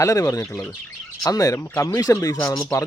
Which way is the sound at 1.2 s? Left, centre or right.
Left.